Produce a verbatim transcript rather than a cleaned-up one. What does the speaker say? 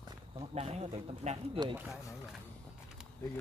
Tao mắc đái quá, tiện tao mắc đái ghê. Đái nãy giờ.